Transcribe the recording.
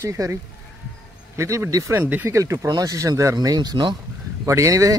Hari. Little bit different, difficult to pronunciation their names, no? But anyway,